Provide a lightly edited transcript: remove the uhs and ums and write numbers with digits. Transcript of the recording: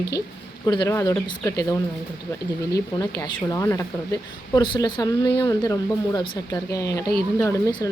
கொடுத்துருவேன். அதோட பிஸ்கட் ஏதோ ஒன்று வாங்கி கொடுத்துருவேன். இது வெளியே போனால் கேஷுவலாக நடக்கிறது. ஒரு சில சமயம் வந்து ரொம்ப மூட் அப்செட்டில் இருக்கேன், என்கிட்ட இருந்தாலுமே சில.